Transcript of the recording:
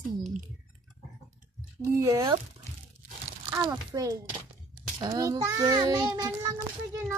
Yep. I'm afraid. I'm Tita, afraid. Meron lang kami dyan.